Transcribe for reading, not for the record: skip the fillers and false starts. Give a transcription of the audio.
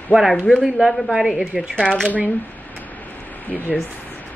What I really love about it, if you're traveling, you just